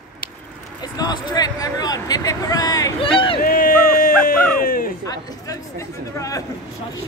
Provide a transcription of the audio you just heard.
It's last trip, everyone. Hip hip hooray! Hey! And don't step in the road.